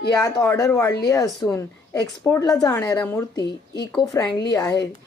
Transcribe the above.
यात ऑर्डर वाढली असून एक्सपोर्टला जाणाऱ्या मूर्ती इको फ्रेंडली आहे.